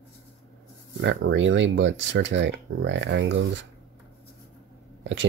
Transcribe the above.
Not really, but sort of like right angles. Actually,